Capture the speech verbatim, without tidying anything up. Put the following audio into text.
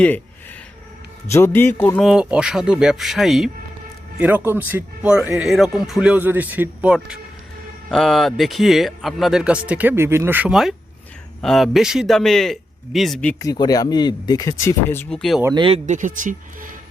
যদি কোনো অসাধু ব্যবসায়ী এরকম সিটপট, এরকম ফুলেও যদি সিটপট দেখিয়ে আপনাদের কাছ থেকে বিভিন্ন সময় বেশি দামে বীজ বিক্রি করে, আমি দেখেছি ফেসবুকে অনেক দেখেছি।